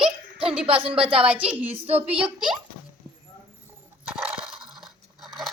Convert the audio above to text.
थंडीपासून बचावाची ही सोपी युक्ती.